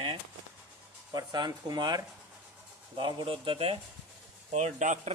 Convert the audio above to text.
प्रशांत कुमार, गांव बड़ौदा है और डॉक्टर।